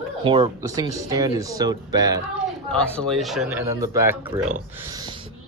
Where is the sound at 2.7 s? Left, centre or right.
Centre.